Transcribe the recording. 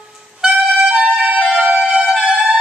(no speech)